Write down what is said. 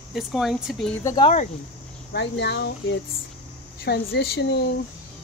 It's going to be the garden. Right now it's transitioning.